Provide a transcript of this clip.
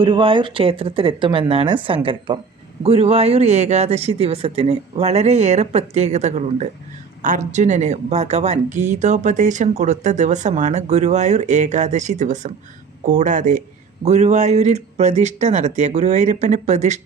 ഗുരുവായൂർ ക്ഷേത്രത്തിലെത്തുമെന്നാണ് സങ്കല്പം. ഗുരുവായൂർ ഏകാദശി ദിവസത്തിന് വളരെയേറെ പ്രത്യേകതകളുണ്ട്. അർജുനന് ഭഗവാൻ ഗീതോപദേശം കൊടുത്ത ദിവസമാണ് ഗുരുവായൂർ ഏകാദശി ദിവസം. കൂടാതെ ഗുരുവായൂരിൽ പ്രതിഷ്ഠ നടത്തിയ ഗുരുവായൂരപ്പന്റെ പ്രതിഷ്ഠ.